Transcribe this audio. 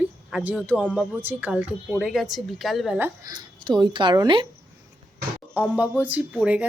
আর যেহেতু অম্বুবাচী কালকে পড়ে গেছে বিকালবেলা, তো ওই কারণে অম্বুবাচী পড়ে গেছে।